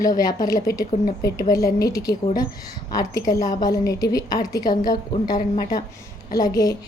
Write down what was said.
వ్యాపారాలు పెట్టుకున్న పెట్టుబడులన్నిటికీ కూడా ఆర్థిక లాభాలు అనేటివి ఆర్థికంగా ఉంటారనమాట. అలాగే.